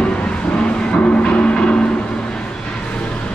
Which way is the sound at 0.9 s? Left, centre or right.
Left.